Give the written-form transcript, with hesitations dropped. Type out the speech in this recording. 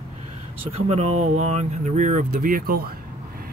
So coming all along in the rear of the vehicle,